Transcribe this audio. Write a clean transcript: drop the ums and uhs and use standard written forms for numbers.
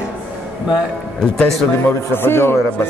Ma il testo di Maurizio Fagiolo era abbastanza.